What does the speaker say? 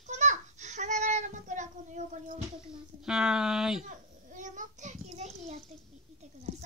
この花柄の枕はこの横に置いときます。はーい。この上もぜひやってみてください。